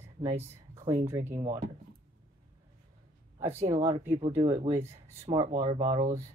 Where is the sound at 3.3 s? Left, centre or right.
Centre.